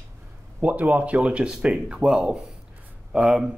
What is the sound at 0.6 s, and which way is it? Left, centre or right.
Speech, right.